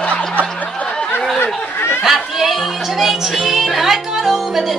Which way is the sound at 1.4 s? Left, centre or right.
Left.